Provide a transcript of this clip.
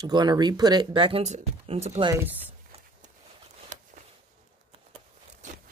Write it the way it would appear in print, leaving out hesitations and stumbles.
I'm going to re-put it back into place.